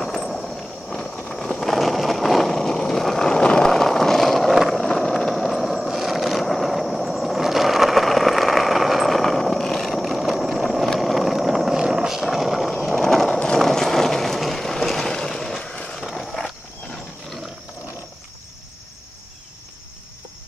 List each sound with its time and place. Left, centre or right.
0.0 s vehicle: centre
15.6 s a sound: centre
16.1 s wild animals: centre